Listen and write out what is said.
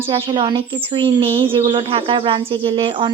আসলে অনেক কিছুই নেই যেগুলো ঢাকার ব্রাঞ্চে গেলে।